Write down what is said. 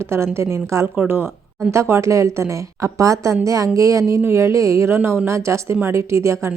ಮಾಡ್ತಾರಂತೆ, ನೀನು ಕಾಲ್ ಕೊಡು ಅಂತ ಕ್ವಾಟ್ಲೆ ಹೇಳ್ತಾನೆ. ಅಪ್ಪ ತಂದೆ, ಹಂಗೆಯ ನೀನು ಹೇಳಿ ಇರೋ ನೋವನ್ನ ಜಾಸ್ತಿ ಮಾಡಿಟ್ಟಿದ್ಯಾ ಕಣ್ಲ.